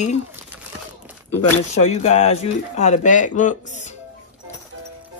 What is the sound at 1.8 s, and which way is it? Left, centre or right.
Speech, centre.